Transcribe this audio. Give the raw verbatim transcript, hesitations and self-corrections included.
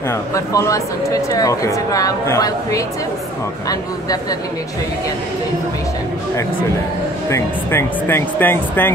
Yeah. But follow us on Twitter, Okay. Yeah. Instagram, Oil Creatives, Okay. and we'll definitely make sure you get the information. Excellent. Thanks, thanks, thanks, thanks, thanks.